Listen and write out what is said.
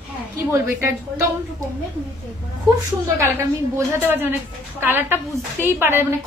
কি বলবো, এটা একদম খুব সুন্দর কালারটা, আমি বোঝাতে পারছি মানে কালারটা বুঝতেই পারে, মানে।